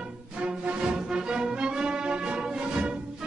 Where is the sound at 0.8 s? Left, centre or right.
Centre.